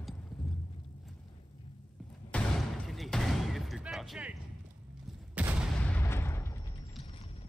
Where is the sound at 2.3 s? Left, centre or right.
Centre.